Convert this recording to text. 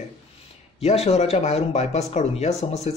या शहराच्या बाहेरून बायपास काढून या समस्येचं.